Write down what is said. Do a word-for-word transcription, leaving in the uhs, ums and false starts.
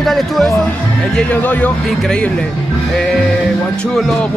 ¿Qué tal estuvo eso? El Yeyo Dojo, increíble. Eh, Guanchulo.